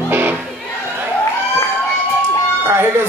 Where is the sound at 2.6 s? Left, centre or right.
Right.